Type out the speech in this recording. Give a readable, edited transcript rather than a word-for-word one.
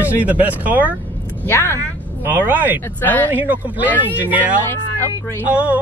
Actually, the best car? Yeah. All right. I don't want to hear no complaining, Janelle. Nice upgrade. Oh.